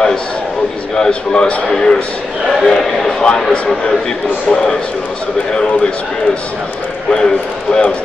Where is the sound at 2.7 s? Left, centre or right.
Centre.